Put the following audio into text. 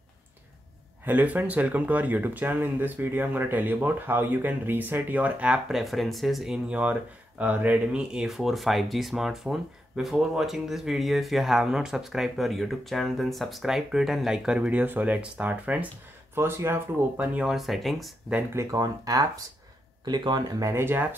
Hello friends, welcome to our YouTube channel. In this video, I'm going to tell you about how you can reset your app preferences in your Redmi A4 5G smartphone. Before watching this video, if you have not subscribed to our YouTube channel, then subscribe to it and like our video. So let's start, friends. First, you have to open your settings, then click on apps, click on manage apps.